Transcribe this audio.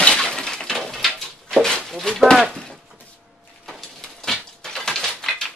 We'll be back.